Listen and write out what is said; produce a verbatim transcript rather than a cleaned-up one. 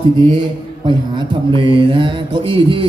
ทีนี้ไปหาทำเลนะฮะเก้าอี้ที่